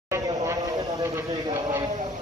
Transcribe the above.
に止まりませんのでご注意ください。